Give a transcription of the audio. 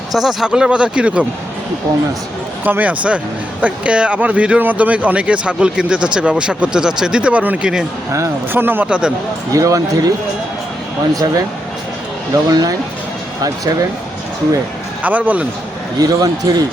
চাচা, ছাগলের বাজার কীরকম? কম আছে। কমে আছে। তা আমার ভিডিওর মাধ্যমে অনেকে ছাগল কিনতে চাচ্ছে, ব্যবসা করতে চাচ্ছে, দিতে পারবেন কিনে? হ্যাঁ। ফোন নম্বরটা দেন। 01317995728। আবার বলেন। 013।